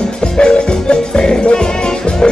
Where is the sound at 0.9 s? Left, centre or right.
Left.